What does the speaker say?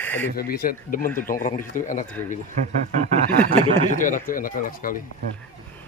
Aduh, Feby, saya demen tuh nongkrong di situ, enak tuh Feby. Duduk di situ enak tuh, enak-enak sekali.